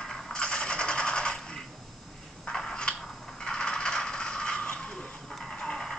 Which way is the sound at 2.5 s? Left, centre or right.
Centre.